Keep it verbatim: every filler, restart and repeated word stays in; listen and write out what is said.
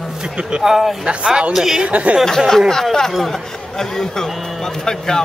Ai, Na sauna. Aqui. Ali não. Matagal.